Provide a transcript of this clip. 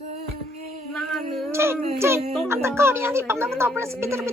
나는 I'm the Korean hip hop 너무 더블.